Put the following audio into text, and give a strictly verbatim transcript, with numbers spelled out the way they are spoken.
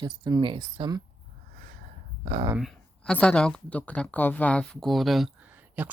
Z tym miejscem. A za rok do Krakowa, w góry. Jak